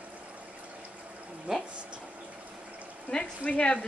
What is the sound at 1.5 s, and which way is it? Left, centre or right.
Speech, right.